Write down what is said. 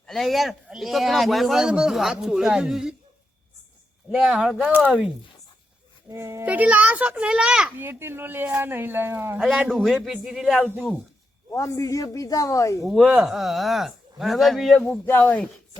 અલે યાર, એ તો પેલા ભોંય પડે ને બધો હાથ છોડે છે જોજે. એટલે હળગાવ આવી. પેટી લાયા છો કે નહીં લાયા? પેટી લો લે, આ નહીં લાયા. અલે આ ડુહે પીટી લે આવતું. આમ બીડીઓ પીતા હોય. ઉવ્વ. હા. નવે બીજે મૂકતા હોય.